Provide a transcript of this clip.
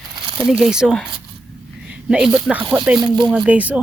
Kani guys, oh. Naibot, nakakuha tayo ng bunga guys, oh.